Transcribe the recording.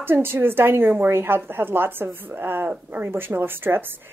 Into his dining room where he had lots of Ernie Bushmiller strips.